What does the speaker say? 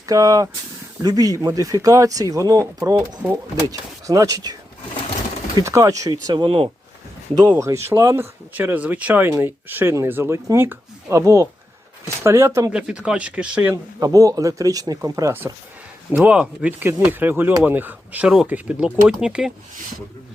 Любій модифікації воно проходить. Значить, підкачується воно довгий шланг через звичайний шинний золотник або пістолетом для підкачки шин, або електричний компресор. Два відкидних регульованих широких підлокотники.